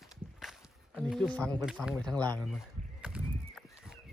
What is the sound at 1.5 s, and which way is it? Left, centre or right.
Speech, centre.